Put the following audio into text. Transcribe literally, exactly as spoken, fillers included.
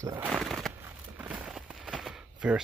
Uh, Fair.